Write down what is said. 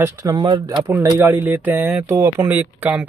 First number अपन नई गाड़ी लेते हैं तो अपन एक काम।